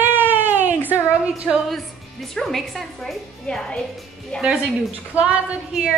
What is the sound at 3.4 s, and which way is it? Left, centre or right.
A woman's voice, centre.